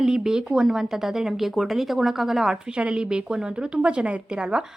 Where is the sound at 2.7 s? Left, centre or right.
Right.